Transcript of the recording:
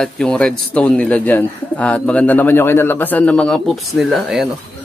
At yung redstone nila dyan. At maganda naman yung kinalabasan ng mga poops nila. Ayan o.